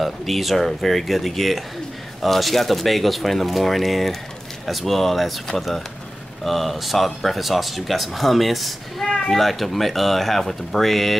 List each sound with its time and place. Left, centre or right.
0.0 s speech: centre
6.4 s speech: centre